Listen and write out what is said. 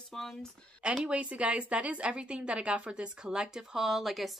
Ones. Anyways, you guys, that is everything that I got for this collective haul. Like I